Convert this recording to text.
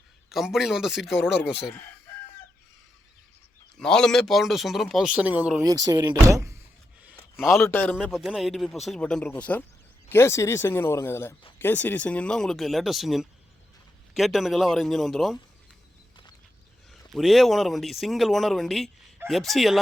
கம்பெனியில் வந்த சீட் கவரோட இருக்கும் சார். நாலுமே பவர் விண்டோஸ் வந்துடும், பவர் ஸ்டேரிங் வந்துடும். விஎக்ஸ்ஐ வேரியண்ட்டில் நாலு டயருமே பார்த்தீங்கன்னா 85% பட்டன் இருக்கும் sir. K series engine வருங்க இதில். K series engine தான் உங்களுக்கு லேட்டஸ்ட் இன்ஜின். K10க்கெல்லாம் வர இன்ஜின் வந்துடும். ஒரே ஓனர் வண்டி, சிங்கிள் ஓனர் வண்டி. எஃப்சி எல்லாம்.